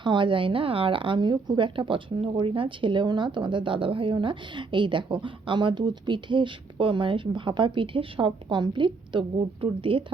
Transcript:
খাওয়া যায় না। আর আমিও খুব একটা পছন্দ করি না, ছেলেও না, তোমাদের দাদাভাইও না। এই দেখো আমার দুধ পিঠে মানে ভাপা পিঠে সব কমপ্লিট। তো গুড় টুড় দিয়ে।